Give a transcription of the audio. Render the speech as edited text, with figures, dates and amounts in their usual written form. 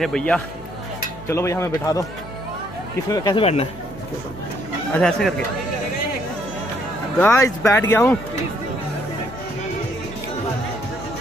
भैया चलो भैया हमें बैठा दो। किसमें कैसे बैठना है? अच्छा ऐसे करके। गाइस बैठ गया हूँ।